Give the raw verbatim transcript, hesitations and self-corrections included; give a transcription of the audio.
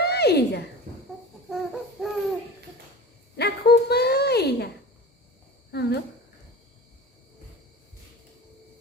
ยจ้ะ นักคุ้มเอ้ยจ้ะ ลองดู